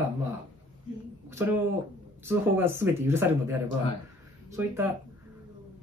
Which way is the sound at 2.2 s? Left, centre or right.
Centre.